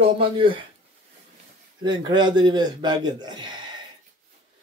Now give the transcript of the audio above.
Har man ju regnkläder i bagen där.